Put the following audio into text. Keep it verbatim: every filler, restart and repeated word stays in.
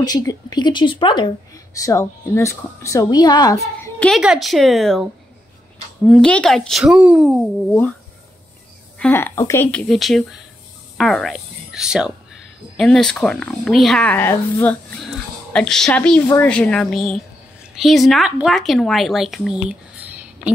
Pikachu's brother. So in this, so we have Gigachu. Gigachu. Okay, Gigachu. All right. So in this corner we have a chubby version of me. He's not black and white like me. And